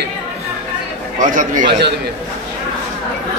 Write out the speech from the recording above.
5 आदमी। 5 आदमी।